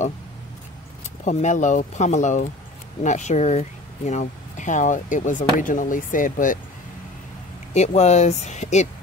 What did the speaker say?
Pomelo, not sure, you know, how it was originally said, but it